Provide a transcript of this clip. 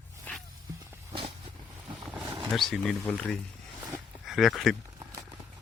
दर्शी नीट बोल रे, रेकॉर्डिंग.